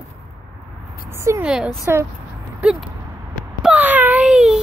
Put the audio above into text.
Singer. So, goodbye!